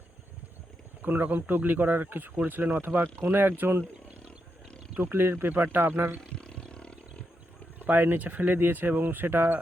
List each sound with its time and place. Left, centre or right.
1.0 s speech: right
4.9 s speech: right
6.3 s roaring cats: centre
7.9 s speech: right